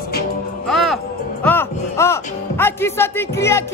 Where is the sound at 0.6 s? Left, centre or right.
Centre.